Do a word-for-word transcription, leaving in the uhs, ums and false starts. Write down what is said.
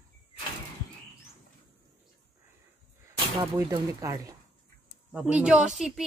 Baboy daw ni Carl. Baboy Ni mo to? Josie.